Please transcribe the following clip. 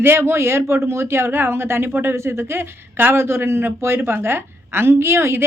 இதேவும் airport மூர்த்தி அவர்கள் அவங்க தனிப்பட்ட விஷயத்துக்கு காவல்துறை போயிருப்பாங்க. அங்கேயும் இதே.